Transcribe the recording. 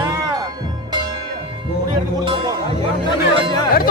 எடுத்து.